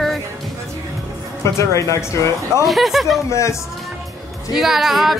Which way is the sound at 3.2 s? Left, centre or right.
Left.